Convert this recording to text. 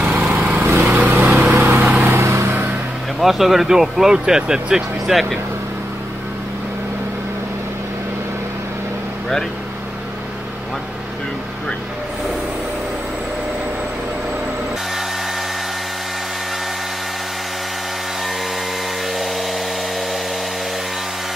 I'm also going to do a flow test at 60 seconds. Ready? 1, 2, 3.